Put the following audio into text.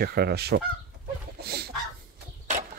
Хорошо.